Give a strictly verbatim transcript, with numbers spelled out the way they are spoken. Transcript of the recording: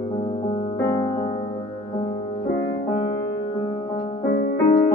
(no speech)